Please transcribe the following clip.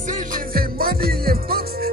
Decisions and money and books.